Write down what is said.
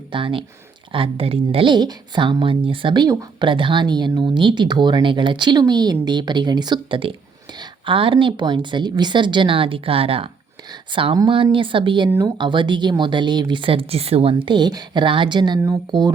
ಆದ್ದರಿಂದಲೇ ಸಾಮಾನ್ಯ ಸಭೆಯು ಪ್ರಧಾನಿಯನ್ನು ನೀತಿ ಧೋರಣೆಗಳ ಚಿಲುಮೆ ಎಂದೇ ಪರಿಗಣಿಸುತ್ತದೆ. ಆರನೇ ಪಾಯಿಂಟ್ಸಲ್ಲಿ ವಿಸರ್ಜನಾಧಿಕಾರ. ಸಾಮಾನ್ಯ ಸಭೆಯನ್ನು ಅವಧಿಗೆ ಮೊದಲೇ ವಿಸರ್ಜಿಸುವಂತೆ ರಾಜನನ್ನು ಕೋರುವ.